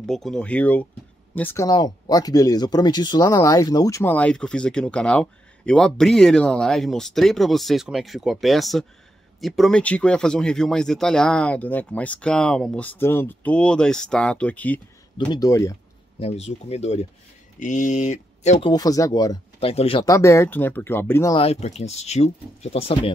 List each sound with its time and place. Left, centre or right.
0.0 s speech: centre
15.1 s speech: centre
16.2 s speech: left
18.7 s speech: centre
21.4 s speech: left